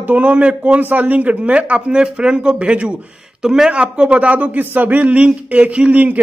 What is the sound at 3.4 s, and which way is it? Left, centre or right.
A man's voice, centre.